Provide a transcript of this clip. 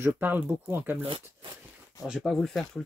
Je parle beaucoup en camelote. Alors je vais pas vous le faire tout le